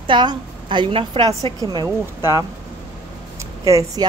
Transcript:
Hay una frase que me gusta que decía: